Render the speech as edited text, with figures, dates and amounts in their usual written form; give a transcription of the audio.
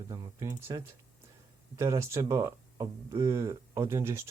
Wiadomo, 500. I teraz trzeba odjąć jeszcze.